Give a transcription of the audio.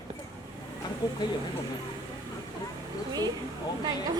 ตั้งกุ๊กขยับให้ผมหน่อย อุ๊ย โอเค แต่งกัน